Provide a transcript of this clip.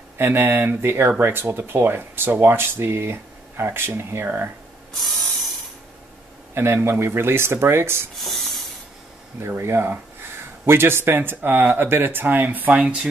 And then the Airbrakes will deploy. So watch the action here. And then when we release the brakes, there we go. We just spent a bit of time fine-tuning.